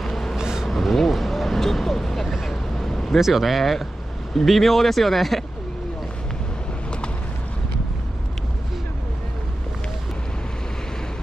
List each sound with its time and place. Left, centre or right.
0.0 s a sound: centre
0.4 s a sound: right
0.7 s vehicle: centre
2.2 s speech: centre
2.5 s vehicle: centre
3.2 s speech: centre
3.4 s speech: centre